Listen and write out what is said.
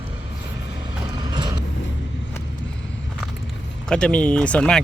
ก็จะมีส่วนมาก